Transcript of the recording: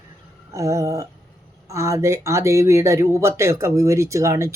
ആ ദേവിയുടെ രൂപത്തെയൊക്കെ വിവരിച്ച് കാണിച്ചു.